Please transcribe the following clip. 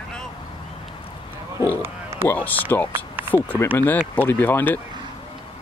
Oh, well stopped. Full commitment there, body behind it.